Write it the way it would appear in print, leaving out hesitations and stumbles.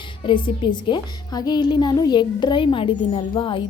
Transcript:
ರೆಸಿಪೀಸ್ಗೆ. ಹಾಗೆ ಇಲ್ಲಿ ನಾನು ಎಗ್ ಡ್ರೈ ಮಾಡಿದ್ದೀನಲ್ವಾ.